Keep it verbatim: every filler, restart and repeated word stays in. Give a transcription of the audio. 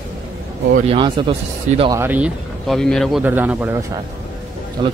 और यहाँ से तो सीधा आ रही हैं, तो अभी मेरे को उधर जाना पड़ेगा शायद। चलो।